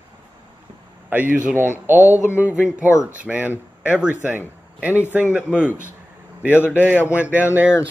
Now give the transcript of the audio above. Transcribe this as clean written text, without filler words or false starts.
I use it on all the moving parts, man. Everything. Anything that moves. The other day I went down there and